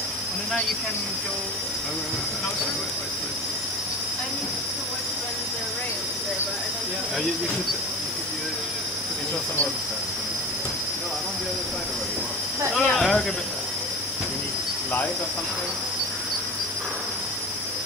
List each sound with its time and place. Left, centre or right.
12.7 s speech: centre